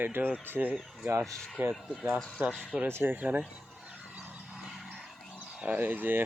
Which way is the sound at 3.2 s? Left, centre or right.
Right.